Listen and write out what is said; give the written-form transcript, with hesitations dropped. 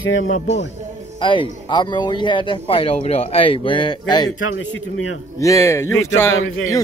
My boy. Hey, I remember when you had that fight over there. Hey, man. Hey. You talking that shit to me, huh? Yeah, you was trying.